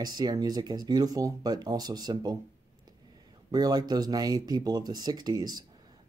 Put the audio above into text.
I see our music as beautiful, but also simple. We are like those naive people of the 60s.